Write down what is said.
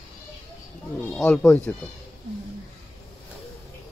অল্প হয়েছে তো।